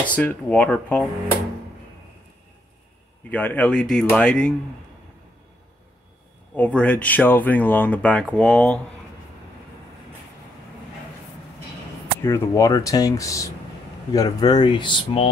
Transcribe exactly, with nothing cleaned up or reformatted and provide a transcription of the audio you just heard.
Faucet, water pump. You got L E D lighting, overhead shelving along the back wall. Here are the water tanks. You got a very small